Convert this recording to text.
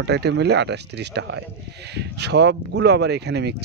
Item মিলে 28-30টা হয়। সবগুলো আবার এখানে মিক্স।